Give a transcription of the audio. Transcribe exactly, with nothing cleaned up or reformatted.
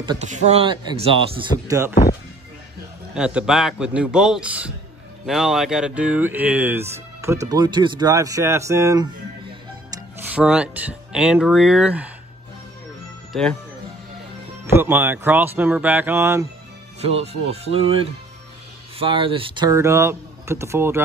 At the front, exhaust is hooked up at the back with new bolts. Now all I gotta do is put the Bluetooth drive shafts in, front and rear. Right there. Put my cross member back on, fill it full of fluid, fire this turd up, put the full drive.